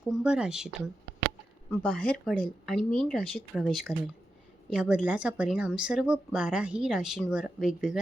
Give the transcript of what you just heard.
कुंभ राशीतून बाहेर पडेल आणि मीन राशीत प्रवेश करेल. या बदलाचा परिणाम सर्व 12ही राशींवर वेगवेगळा.